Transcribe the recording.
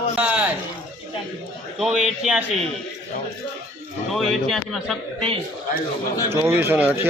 2488, 2488માં શક્તિ. 2488.